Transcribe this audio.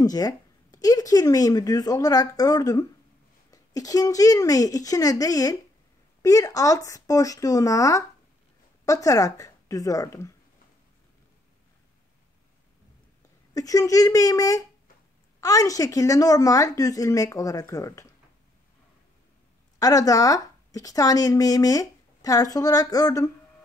İlk ilmeğimi düz olarak ördüm. İkinci ilmeği içine değil bir alt boşluğuna batarak düz ördüm. Üçüncü ilmeğimi aynı şekilde normal düz ilmek olarak ördüm. Arada iki tane ilmeğimi ters olarak ördüm.